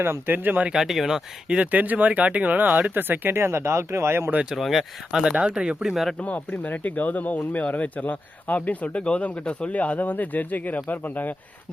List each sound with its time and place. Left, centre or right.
0.0 s speech: right
0.7 s speech: centre
1.5 s speech: right
4.5 s speech: centre
5.2 s speech: centre
5.8 s speech: centre
6.1 s speech: left